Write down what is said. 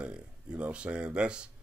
You know what I'm saying? That's